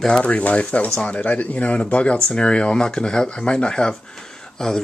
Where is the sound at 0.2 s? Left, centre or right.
Left.